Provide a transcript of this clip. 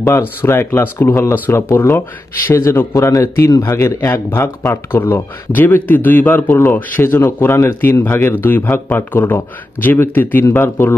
একবার সূরা ইখলাস কুল হুয়াল্লাহ সূরা পড়ল, সে যেন কোরআনের 3 ভাগের 1 ভাগ পাঠ করলো। যে ব্যক্তি দুইবার পড়ল সে যেন কোরআনের 3 ভাগের 2 ভাগ পাঠ করলো। যে ব্যক্তি তিনবার পড়ল।